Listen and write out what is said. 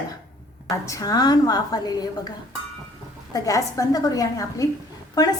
छान वाफ आलेली आहे बघा. आता गॅस बंद करूया आणि आपली फणस.